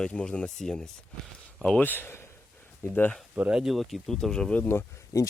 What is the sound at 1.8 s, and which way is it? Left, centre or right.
Speech, left.